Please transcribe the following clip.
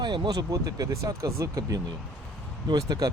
Може бути 50 з кабіною. І ось така.